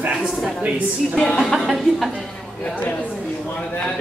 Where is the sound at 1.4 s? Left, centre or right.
Centre.